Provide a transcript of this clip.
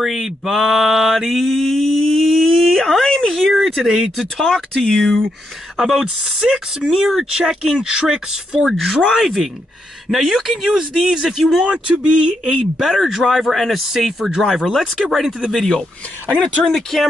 Everybody, I'm here today to talk to you about 6 mirror checking tricks for driving. Now, you can use these if you want to be a better driver and a safer driver. Let's get right into the video. I'm going to turn the camera.